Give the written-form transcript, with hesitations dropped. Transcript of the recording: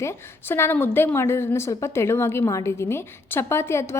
So ನಾನು ಮುದ್ದೆಗೆ ಮಾಡಿರೋದನ್ನ ಸ್ವಲ್ಪ ತೆಳುವಾಗಿ ಮಾಡಿದ್ದೀನಿ. ಚಪಾತಿ ಅಥವಾ